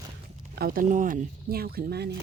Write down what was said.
เอาแตะนอนยาวขึ้นมาเนี่ย